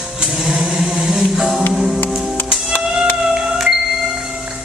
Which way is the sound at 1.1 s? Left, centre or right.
Centre.